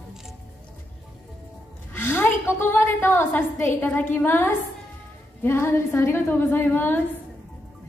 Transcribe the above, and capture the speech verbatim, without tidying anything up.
はい、ここまでとさせていただきます。いやー、のりさん、ありがとうございます。